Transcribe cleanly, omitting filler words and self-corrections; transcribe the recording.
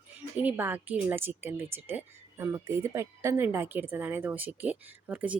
ഇനി ബാക്കിയുള്ള ചിക്കൻ വെച്ചിട്ട് നമുക്ക് ഇത് പെട്ടെന്ന് ഉണ്ടാക്കിയെടുത്തതാണ് ദോശയ്ക്ക്. അവർക്ക്.